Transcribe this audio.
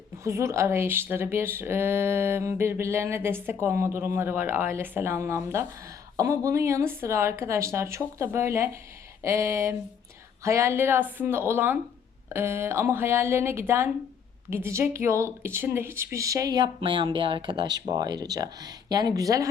Huzur arayışları, bir birbirlerine destek olma durumları var ailesel anlamda. Ama bunun yanı sıra arkadaşlar çok da böyle hayalleri aslında olan ama hayallerine gidecek yol için de hiçbir şey yapmayan bir arkadaş bu ayrıca. Yani güzel.